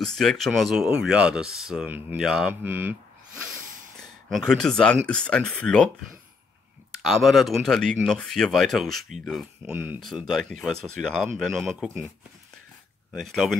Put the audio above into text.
Ist direkt schon mal so, oh ja, das, ja, Man könnte sagen, ist ein Flop, aber darunter liegen noch 4 weitere Spiele. Und da ich nicht weiß, was wir da haben, werden wir mal gucken. Ich glaube